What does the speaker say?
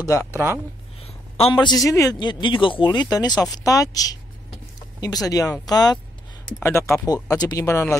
Agak terang. Armrest di sini dia juga kulit dan ini soft touch. Ini bisa diangkat. Ada cup laci penyimpanan.